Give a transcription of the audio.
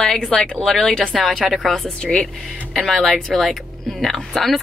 Legs, like literally just now I tried to cross the street and my legs were like, no. So I'm just